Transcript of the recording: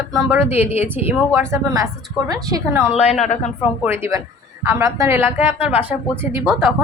নাম্বারও দিয়ে দিয়েছি, ইমো হোয়াটসঅ্যাপে মেসেজ করবেন, সেখানে online order confirm করে দিবেন। আমরা আপনার এলাকায় আপনার বাসায় পৌঁছে দিব তখন।